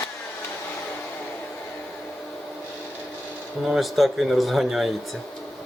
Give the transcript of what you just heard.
Ну, ось так він розганяється.